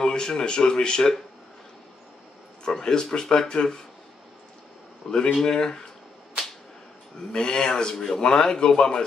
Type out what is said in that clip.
Aleutian and shows me shit from his perspective, living there, man, is real. When I go by